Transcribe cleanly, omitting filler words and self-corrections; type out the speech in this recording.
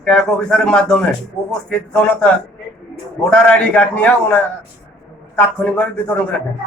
Tag অফিসারের মাধ্যমে উপস্থিত জনতা voter ID card নিয়ে ওনার তাৎক্ষণিকভাবে বিতরণ করে দেন।